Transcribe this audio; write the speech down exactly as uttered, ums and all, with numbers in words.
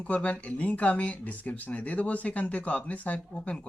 করবেন। এই লিঙ্ক আমি ডিসক্রিপশনে দিয়ে দেবো, সেখান থেকে আপনি সাইট ওপেন।